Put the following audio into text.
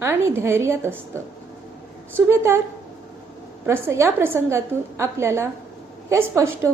आणि धैर्यात असतं. सुभेदार या प्रसंगातून आपल्याला हे स्पष्ट.